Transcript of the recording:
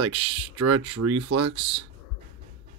Like stretch reflex.